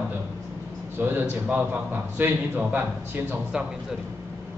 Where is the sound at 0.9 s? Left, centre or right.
Right.